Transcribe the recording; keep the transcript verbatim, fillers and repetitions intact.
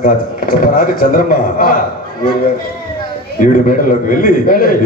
చొప్పనాటి చంద్రమ్మ ఏడు మేడల్లోకి వెళ్ళి.